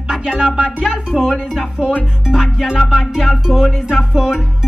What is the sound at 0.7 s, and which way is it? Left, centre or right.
Speech, right.